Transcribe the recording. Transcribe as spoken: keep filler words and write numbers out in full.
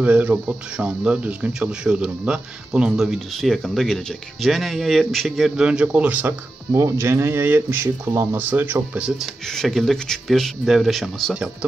Ve robot şu anda düzgün çalışıyor durumda. Bunun da videosu yakında gelecek. C N Y yetmişe geri dönecek olursak bu C N Y yetmişi kullanması çok basit. Şu şekilde küçük bir devre şeması yaptım.